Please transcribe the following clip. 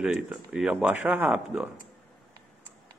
Direita. E abaixa rápido, ó.